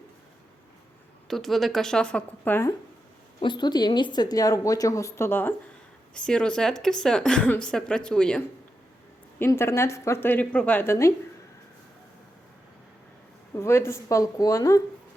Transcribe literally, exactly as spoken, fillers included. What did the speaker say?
Тут велика шафа купе. Ось тут є місце для робочого стола. Всі розетки, все, все працює. Інтернет в квартирі проведений. Вид з балкона.